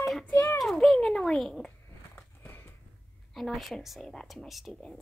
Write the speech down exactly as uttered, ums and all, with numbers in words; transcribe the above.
You're being annoying. I know I shouldn't say that to my students.